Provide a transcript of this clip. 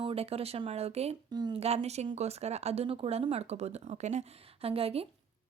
Decoration ಮಾಡೋಕ್ಕೆ, ಗಾರ್ನಿಷಿಂಗ್ಗೋಸ್ಕರ ಅದನ್ನು ಕೂಡ ಮಾಡ್ಕೋಬೋದು, ಓಕೆನಾ? ಹಾಗಾಗಿ.